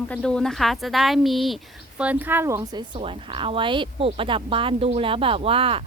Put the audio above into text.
กันดูนะคะ จะได้มีเฟิร์นข้าหลวงสวยๆค่ะ เอาไว้ปลูกประดับบ้านดูแล้วแบบว่า